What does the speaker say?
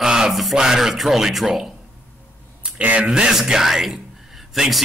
Of the Flat Earth Trolly Troll. And this guy thinks